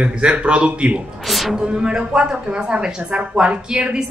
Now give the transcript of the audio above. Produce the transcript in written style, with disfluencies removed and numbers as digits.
Que ser productivo. El punto número 4, que vas a rechazar cualquier